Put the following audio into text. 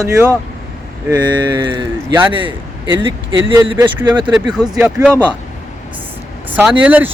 Yani 50-55 kilometre bir hız yapıyor ama saniyeler.